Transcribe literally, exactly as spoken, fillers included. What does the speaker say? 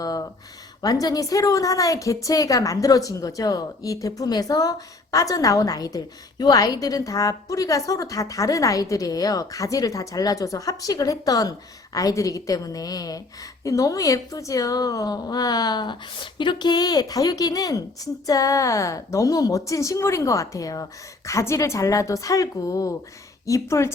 완전히 새로운 하나의 개체가 만들어진 거죠. 이 대품에서 빠져나온 아이들. 요 아이들은 다 뿌리가 서로 다 다른 아이들이에요. 가지를 다 잘라줘서 합식을 했던 아이들이기 때문에. 너무 예쁘죠. 와, 이렇게 다육이는 진짜 너무 멋진 식물인 것 같아요. 가지를 잘라도 살고 잎을